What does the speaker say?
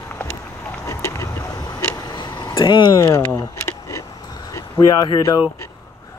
Damn. We out here though.